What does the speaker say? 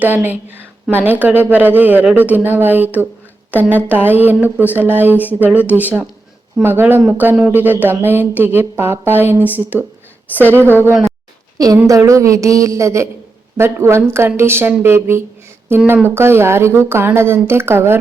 ಇದ್ದಾನೆ. ಮನೆ ಕಡೆ ಬರದೆ 2 ದಿನವಾಯಿತು. ತನ್ನ ತಾಯಿಯನ್ನು ಪುಸಲಾಯಿಸಿದಳು ದಿಶಾ. ಮಗಳ ಮುಖ ನೋಡಿದ ದಮಯಂತಿಗೆ ಪಾಪ ಎನಿಸಿತು. ಸರಿ ಹೋಗೋಣ ಎಂದಳು ವಿಧಿಯಿಲ್ಲದೆ. ಬಟ್ ಒಂದ್ ಕಂಡೀಷನ್ ಬೇಬಿ. ನಿನ್ನ ಮುಖ ಯಾರಿಗೂ ಕಾಣದಂತೆ ಕವರ್.